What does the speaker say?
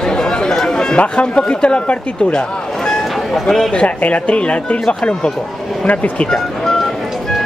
Baja un poquito la partitura. O sea, el atril, bájalo un poco. Una pizquita.